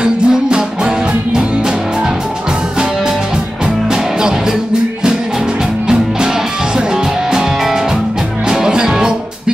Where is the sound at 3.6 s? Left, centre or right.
Centre.